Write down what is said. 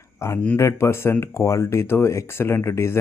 100% క్వాలిటీతో excellent design.